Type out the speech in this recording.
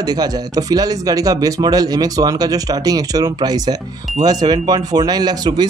देखा जाए तो फिलहाल इस गाड़ी का base model MX-1 का जो starting ex-showroom price है वह है 7.49 लाख रुपीज़।